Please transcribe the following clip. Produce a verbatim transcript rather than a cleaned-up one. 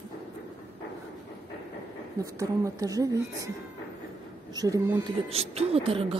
На втором этаже, видите, уже ремонт идет. Что, дорогая?